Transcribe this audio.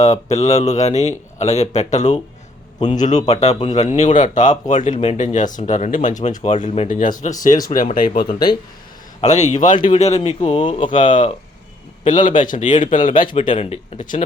పిల్లలు కానీ, అలాగే పెట్టలు, పుంజులు, పట్టా పుంజులు అన్నీ కూడా టాప్ క్వాలిటీలు మెయింటైన్ చేస్తుంటారండి. మంచి మంచి క్వాలిటీలు మెయింటైన్ చేస్తుంటారు. సేల్స్ కూడా ఎమ్మట అయిపోతుంటాయి. అలాగే ఇవాళ వీడియోలో మీకు ఒక పిల్లల బ్యాచ్ అంటే 7 పిల్లల బ్యాచ్ పెట్టారండి. అంటే చిన్న.